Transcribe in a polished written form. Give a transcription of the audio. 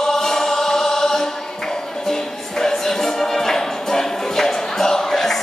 Only in his presence, and you can forget the rest.